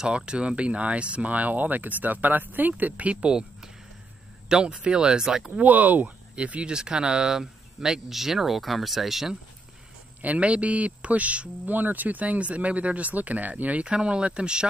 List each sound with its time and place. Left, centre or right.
0.0 s speech: right
5.5 s speech: right; by 9.3 s centre
10.2 s speech: right